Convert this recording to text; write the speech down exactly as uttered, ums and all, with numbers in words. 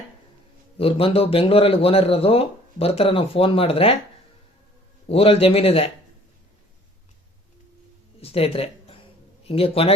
ಇವ್ರು ಬಂದು ಬೆಂಗಳೂರಲ್ಲಿ ಓನರ್ ಇರೋದು. ಬರ್ತಾರೆ ನಾವು ಫೋನ್ ಮಾಡಿದ್ರೆ. ಊರಲ್ಲಿ ಜಮೀನಿದೆ ಸ್ನೇಹಿತರೆ. ಹಿಂಗೆ ಕೊನೆ.